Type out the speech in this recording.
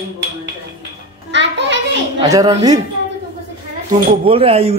आता है नहीं। अच्छा रणवीर, तुमको बोल रहा है।